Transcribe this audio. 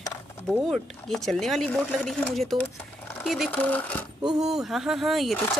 Boat, ये चलने वाली बोट लग रही है मुझे तो। ये देखो, ओहो हाँ हाँ हाँ, ये तो।